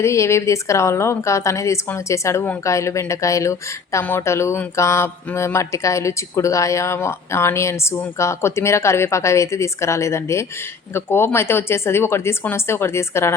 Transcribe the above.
ఏవేవి తీసుకురావాలో ఇంకా తనే తీసుకొని వచ్చేసాడు. వంకాయలు, బెండకాయలు, టమోటాలు, ఇంకా మట్టికాయలు, చిక్కుడుకాయ, ఆనియన్స్, ఇంకా కొత్తిమీర, కరివేపాకు అవి అయితే తీసుకురాలేదండి. ఇంకా కోపం అయితే వచ్చేస్తుంది, ఒకటి తీసుకొని వస్తే ఒకటి తీసుకురాడు.